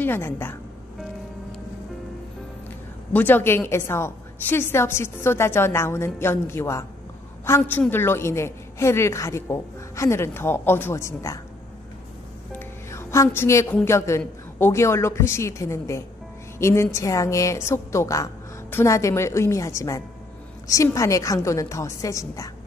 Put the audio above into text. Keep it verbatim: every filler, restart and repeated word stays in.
풀려난다. 무저갱에서 쉴 새 없이 쏟아져 나오는 연기와 황충들로 인해 해를 가리고 하늘은 더 어두워진다. 황충의 공격은 오 개월로 표시되는데 이는 재앙의 속도가 둔화됨을 의미하지만 심판의 강도는 더 세진다.